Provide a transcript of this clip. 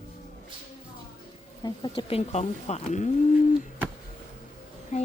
นั่นก็จะเป็นของขวัญ